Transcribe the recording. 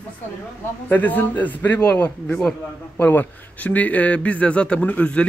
Bakalım. Lamos Bedesin spreyi var. Var. Var. Şimdi biz de zaten bunu özellikle.